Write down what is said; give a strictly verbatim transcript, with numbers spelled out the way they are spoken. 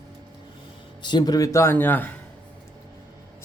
Всім привітання.